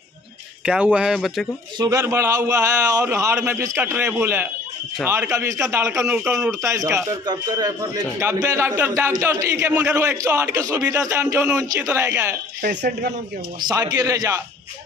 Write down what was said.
क्या हुआ है बच्चे को? शुगर बढ़ा हुआ है और हाड़ में भी इसका ट्रेबुल है। अच्छा। हाड़ का भी इसका धड़कन उड़कन उठता है इसका। कब डॉक्टर ठीक है, मगर वो 108 की सुविधा से हम जो वंचित रह गए। पेशेंट का नाम क्या हुआ? साकिर रजा।